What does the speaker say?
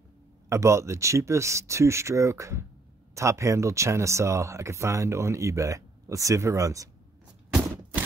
I bought the cheapest two-stroke top handle China saw I could find on eBay. Let's see if it runs.